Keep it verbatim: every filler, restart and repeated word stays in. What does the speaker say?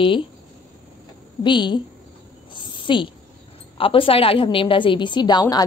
A, B, C. Upper side I have named as A B C, down I